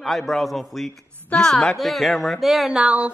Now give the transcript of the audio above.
Eyebrows on fleek. Stop. You smacked the camera. They are not on.